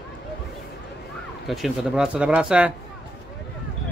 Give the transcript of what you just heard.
Ткаченко добраться, добраться.